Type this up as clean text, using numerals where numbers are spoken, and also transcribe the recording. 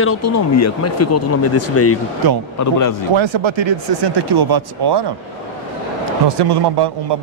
Autonomia, como é que ficou a autonomia desse veículo Então, para o Brasil? Com essa bateria de 60 kWh, nós temos uma